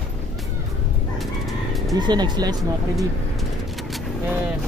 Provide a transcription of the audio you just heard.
Di siya nag-slice mga kaready. Eh,